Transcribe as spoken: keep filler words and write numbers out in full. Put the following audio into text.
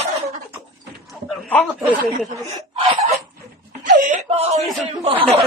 Baka mo.